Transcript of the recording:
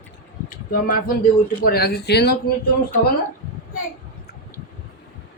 তোমার মা ফোন দেবো একটু পরে, আগে খেয়ে নাও। তুমি তরমুজ খাবা না?